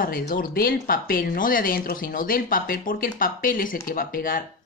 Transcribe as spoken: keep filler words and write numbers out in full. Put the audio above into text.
Alrededor del papel, no de adentro, sino del papel, porque el papel es el que va a pegar.